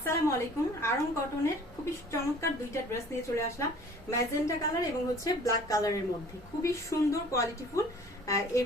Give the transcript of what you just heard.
আসসালামু আলাইকুম। আড়ং কটনের খুবই চমৎকার দুইটা ড্রেস নিয়ে চলে আসলাম, ম্যাজেন্টা কালার এবং হচ্ছে ব্ল্যাক কালারের মধ্যে। খুবই সুন্দর কোয়ালিটিফুল।